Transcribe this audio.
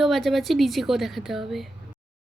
পাশাপাশি নিজেকেও দেখাতে হবে।